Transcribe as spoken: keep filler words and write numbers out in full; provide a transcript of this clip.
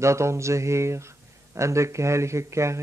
Dat onze Heer en de Heilige Kerk.